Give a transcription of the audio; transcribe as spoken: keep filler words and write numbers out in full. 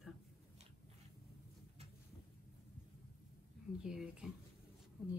था। ये देखें।